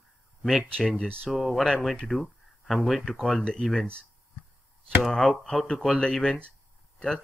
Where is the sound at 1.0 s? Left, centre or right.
Centre.